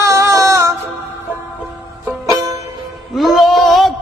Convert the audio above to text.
লোক।